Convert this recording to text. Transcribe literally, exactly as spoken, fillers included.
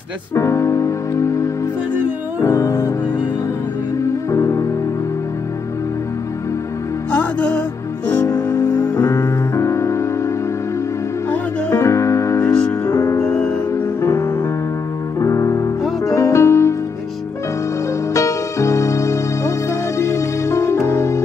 Let's. Ɔdɔ Yeshua. Ɔdɔ Yeshua. Ɔdɔ Yeshua. Ó fẹ́ dí mi lọ́nà.